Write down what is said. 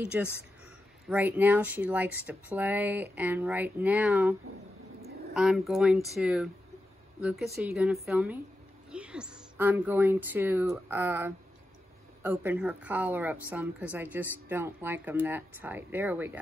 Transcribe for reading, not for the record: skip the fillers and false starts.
Just right now she likes to play, and right now I'm going to, Lucas, are you going to film me? Yes. I'm going to open her collar up some because I just don't like them that tight. There we go.